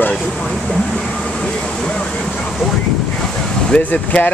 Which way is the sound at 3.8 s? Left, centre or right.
Left.